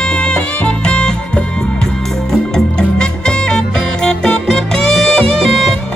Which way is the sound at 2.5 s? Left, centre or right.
Centre.